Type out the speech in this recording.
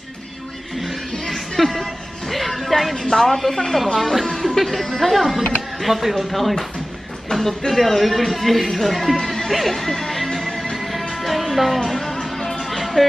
짱이 나와도 상관없어. 상관없어. 갑자기 너무 당황했어. 난 너 때문에 얼굴이 뒤에 있어. 짱이 너.